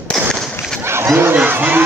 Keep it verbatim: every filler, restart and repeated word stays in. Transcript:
Boys.